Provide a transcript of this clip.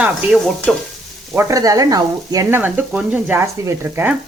அப்படியே ஒட்டும். ஒட்டுறதால நான் எண்ணெய் வந்து கொஞ்சம் ஜாஸ்தி விட்டுருக்கேன்.